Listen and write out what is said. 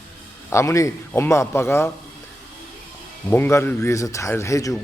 아무리 엄마 아빠가 뭔가를 위해서 잘 해주고.